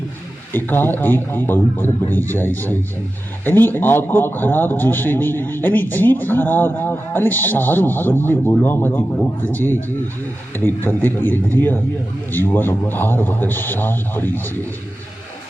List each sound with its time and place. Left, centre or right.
0.5 s a man's voice: left